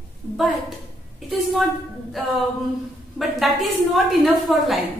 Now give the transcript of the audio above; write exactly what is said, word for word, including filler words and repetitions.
But it is not, um, but that is not enough for lions.